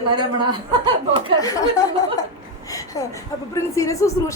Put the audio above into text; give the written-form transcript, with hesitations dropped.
രമണ നോക്കാൻ. അപ്പൊ പ്രിൻസിനെ ശുശ്രൂഷ.